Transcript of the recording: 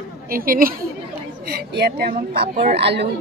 এইখিনি ইয়াতে আমাক পাপৰ, আলু।